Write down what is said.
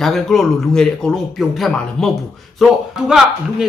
ယာဂန်ကလော့လိုလူငယ်တွေအကုန်လုံးပြုံထက်မှာလည်းမဟုတ်ဘူး။ဆိုတော့သူကလူငယ်